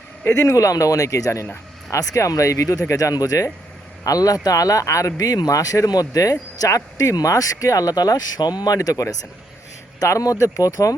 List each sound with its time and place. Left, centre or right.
0.3 s speech: left
0.5 s speech: left
6.6 s speech: left